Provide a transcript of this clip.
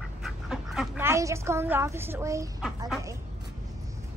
Now you're just going the opposite way? Okay.